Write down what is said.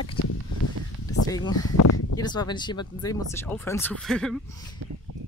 Deswegen, jedes Mal, wenn ich jemanden sehe, muss ich aufhören zu filmen.